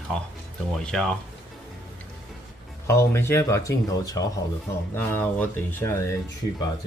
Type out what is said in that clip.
好，等我一下哦。好，我们现在把镜头调好了哈，那我等一下来去把这。